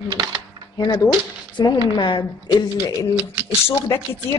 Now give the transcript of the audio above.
هنا دول اسمهم الشوك ده الكتير.